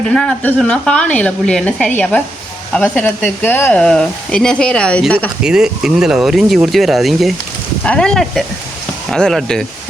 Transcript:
நான் அத்தை சொன்னா காணையில் புள்ளி என்ன சரி. அப்போ அவசரத்துக்கு என்ன செய்யற? இது இந்த ஒரிஞ்சி குடிச்சு வராது இங்கே. அதான் லட்டு. அதான் லட்டு.